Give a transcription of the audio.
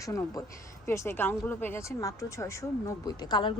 690। এই গাউনগুলো পেয়ে যাচ্ছেন মাত্র 690-তে। কালারগুলো।